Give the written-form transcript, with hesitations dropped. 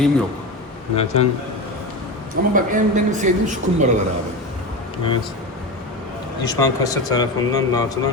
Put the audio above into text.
Yok. Zaten Ama bak en benim sevdiğim şu kumbaralar abi. Evet. İş Bankası tarafından dağıtılan.